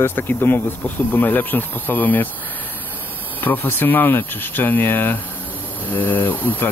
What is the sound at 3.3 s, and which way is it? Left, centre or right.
Speech, left.